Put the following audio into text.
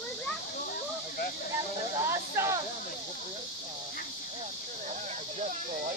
That was awesome. I guess so.